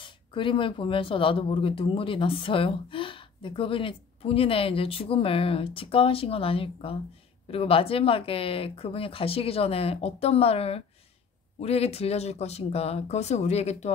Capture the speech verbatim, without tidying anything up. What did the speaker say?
그림을 보면서 나도 모르게 눈물이 났어요. 근데 그분이 본인의 이제 죽음을 직감하신 건 아닐까. 그리고 마지막에 그분이 가시기 전에 어떤 말을 우리에게 들려줄 것인가. 그것을 우리에게 또.